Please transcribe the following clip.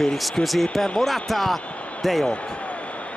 Félix középen, Morata, De Jong.